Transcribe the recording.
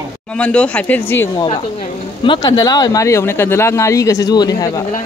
ꯃꯃꯟꯗꯣ ꯍꯥꯏꯐꯦꯠ ꯌꯦꯡꯉꯣꯕ꯫ ꯃꯥ ꯀꯟꯗꯂꯥ ꯑꯣꯏ ꯃꯥꯜꯂꯦ ꯌꯦꯡꯉꯨꯅꯦ, ꯀꯟꯗꯂꯥ ꯉꯥꯔꯤꯒꯁꯦ ꯌꯣꯜꯂꯤ ꯍꯥꯏꯕ꯫